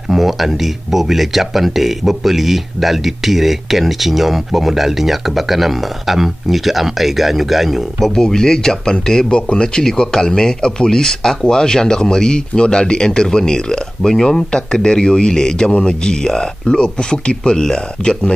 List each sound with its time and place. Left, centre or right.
0.1 s speech: centre
8.1 s speech: centre